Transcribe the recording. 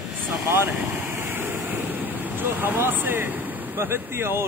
समान है, जो हवा से बहती और।